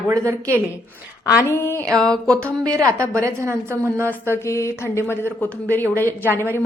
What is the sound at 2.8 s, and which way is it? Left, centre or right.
A woman's voice, right.